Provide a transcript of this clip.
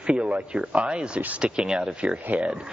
Feel like your eyes are sticking out of your head.